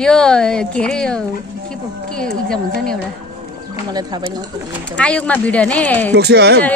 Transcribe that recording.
यो के अरे, यो के इक्जाम हुन्छ नि एउटा, मलाई थाहा भएन। आयोगमा भिड भने। लोकसेवा आयोग?